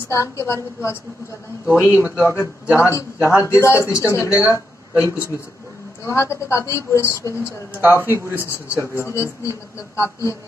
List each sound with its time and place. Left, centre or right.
0.1 s a man's voice: left
7.4 s speech: right
8.7 s a man's voice: left